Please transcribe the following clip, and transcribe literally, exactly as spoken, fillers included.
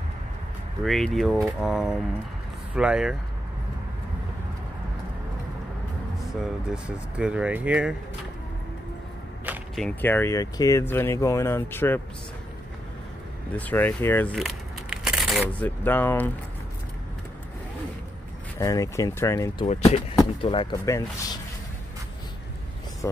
Radio um flyer. So this is good right here. You can carry your kids when you're going on trips. This right here is will zip down, and it can turn into a chi into like a bench. So.